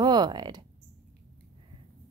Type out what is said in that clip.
Good.